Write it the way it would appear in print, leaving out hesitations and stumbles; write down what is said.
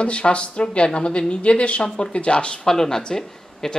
আমাদের শাস্ত্র জ্ঞান, আমাদের নিজেদের সম্পর্কে যে আস্ফালন আছে, এটা।